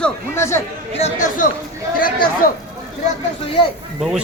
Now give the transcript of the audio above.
मुन्ना शेठ, 7300, 7300, 7300 ये. बघू.